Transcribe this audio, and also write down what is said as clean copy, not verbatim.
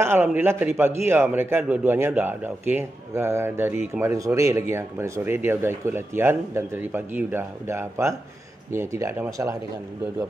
Alhamdulillah tadi pagi mereka dua-duanya udah oke. Dari kemarin sore lagi ya, kemarin sore dia udah ikut latihan dan tadi pagi udah apa, dia tidak ada masalah dengan dua-dua.